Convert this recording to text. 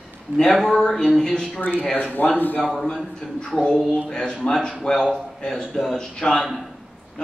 Never in history has one government controlled as much wealth as does China.